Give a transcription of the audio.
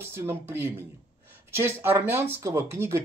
Собственном племени. В честь армянского книга.